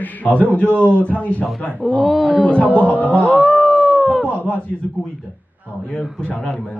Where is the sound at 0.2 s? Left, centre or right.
Left.